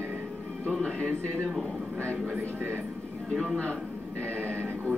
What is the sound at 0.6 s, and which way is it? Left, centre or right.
Speech, centre.